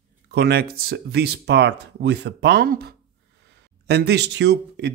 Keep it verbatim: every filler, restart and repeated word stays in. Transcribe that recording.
connects this part with a pump, and this tube, it